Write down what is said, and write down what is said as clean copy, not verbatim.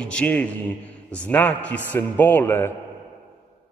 Widzieli znaki, symbole.